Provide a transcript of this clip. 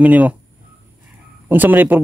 Nimo. Unsa man?